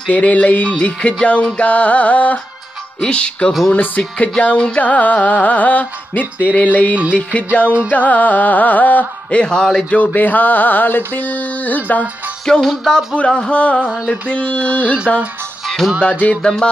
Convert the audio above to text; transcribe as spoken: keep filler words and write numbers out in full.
تیرے لئی لکھ جاؤں گا، عشق ہن سکھ جاؤں گا، نی تیرے لئی لکھ جاؤں گا۔ ایہہ حال جو بے حال دل دا، کیوں ہوندا برا حال دل دا، ہوندا جے دماغ۔